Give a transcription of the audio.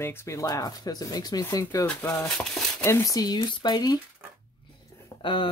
Makes me laugh because it makes me think of MCU Spidey.